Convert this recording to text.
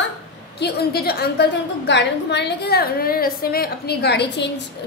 कि उनके जो अंकल थे उनको गार्डन घुमाने लेके गए, उन्होंने रास्ते में अपनी गाड़ी चेंज।